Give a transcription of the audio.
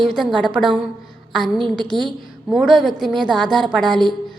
జీవితం గడపడం? అన్నింటికీ మూడో వ్యక్తి మీద ఆధారపడాలి.